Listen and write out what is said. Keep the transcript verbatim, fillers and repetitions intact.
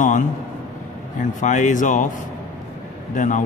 On and five is off, then.